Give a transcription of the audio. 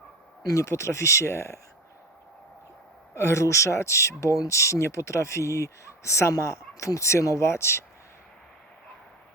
Nie potrafi się ruszać, bądź nie potrafi sama funkcjonować.